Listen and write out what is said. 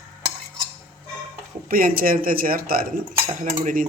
ഉപ്പ് ഞാൻ ചേർത്തായിരുന്നു. ശകലം കൂടി ഇനി.